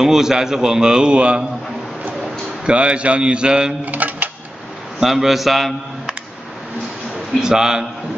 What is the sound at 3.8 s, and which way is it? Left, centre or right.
Cash register, right.